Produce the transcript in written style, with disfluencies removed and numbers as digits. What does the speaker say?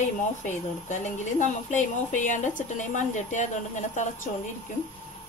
Flame off ചെയ്ത് കൊടുക്കുക. അല്ലെങ്കിൽ നമ്മൾ ഫ്ലെയിം ഓഫ് ചെയ്യാണ്ട് വെച്ചിട്ടുണ്ടെങ്കിൽ മൺചട്ടി ആയതുകൊണ്ട് ഇങ്ങനെ തിളച്ചുകൊണ്ടിരിക്കും.